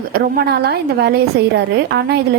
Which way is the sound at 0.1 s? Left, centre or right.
Right.